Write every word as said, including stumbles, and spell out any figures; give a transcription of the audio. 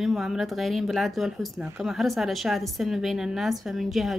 معاملة غيرهم بالعدل والحسنى. كما حرص على إشاعة السلم بين الناس، فمن جهة.